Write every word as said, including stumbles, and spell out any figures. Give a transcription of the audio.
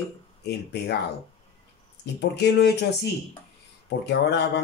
El pegado. ¿Y por qué lo he hecho así? Porque ahora van